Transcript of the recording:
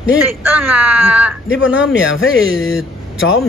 你对，嗯啊。你不能免费找。